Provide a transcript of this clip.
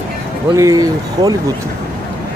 Όλοι Hollywood.